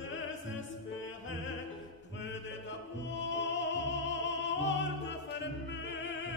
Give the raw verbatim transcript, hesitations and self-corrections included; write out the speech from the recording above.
Désespéré, près de ta porte fermée.